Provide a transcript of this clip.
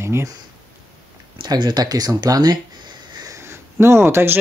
Nie? Także takie są plany. No, także.